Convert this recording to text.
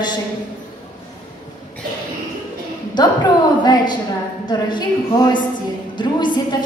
Доброго вечора, дорогі гості, друзі та